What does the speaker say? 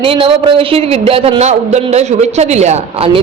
नवप्रवेशित विद्यार्थ्यांना उद्दंड शुभेच्छा दिल्या आणि.